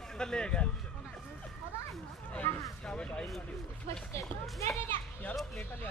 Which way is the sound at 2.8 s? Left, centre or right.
Left.